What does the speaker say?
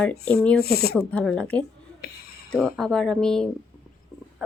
এমনিও খেতে খুব ভালো লাগে। তো আবার আমি।